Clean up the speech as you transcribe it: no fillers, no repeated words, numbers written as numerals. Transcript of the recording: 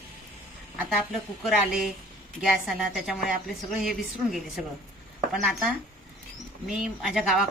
आता आपलं कुकर आले, गॅस आला, त्याच्यामुळे आपले सगळं हे विसरून गेले सगळं. पण आता मी माझ्या गावा.